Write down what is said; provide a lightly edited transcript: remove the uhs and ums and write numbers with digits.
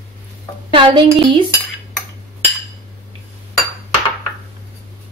डाल देंगे चीज।